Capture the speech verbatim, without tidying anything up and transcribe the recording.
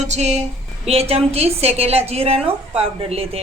છે. બે ચમચી શેકેલા જીરાનો પાવડર લીધેલો.